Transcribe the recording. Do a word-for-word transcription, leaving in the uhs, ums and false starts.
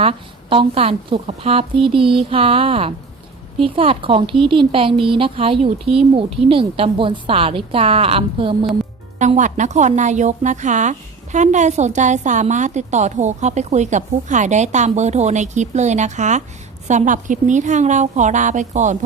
ต้องการสุขภาพที่ดีค่ะ พิกัดของที่ดินแปลงนี้นะคะ อยู่ที่หมู่ที่ หนึ่ง ตำบลสาริกา อำเภอเมือง จังหวัดนครนายกนะคะ ท่านใดสนใจสามารถติดต่อโทรเข้าไปคุยกับผู้ขายได้ตามเบอร์โทรในคลิปเลยนะคะสำหรับคลิปนี้ทางเราขอลาไปก่อน